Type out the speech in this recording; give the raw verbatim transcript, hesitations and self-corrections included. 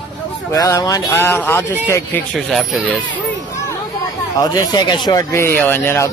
Well, I want. Uh, I'll just take pictures after this. I'll just take a short video and then I'll.